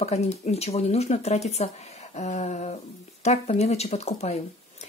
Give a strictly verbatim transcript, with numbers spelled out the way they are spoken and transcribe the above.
Пока ничего не нужно тратиться, э, так по мелочи подкупаю.